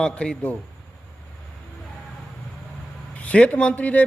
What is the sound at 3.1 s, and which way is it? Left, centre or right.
Speech, left.